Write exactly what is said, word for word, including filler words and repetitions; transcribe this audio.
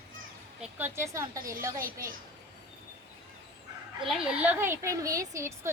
పెక్కు వచ్చేసి ఉంటుంది, ఎల్లోగా అయిపోయి. ఇలా ఎల్లోగా అయిపోయినవి సీడ్స్కి.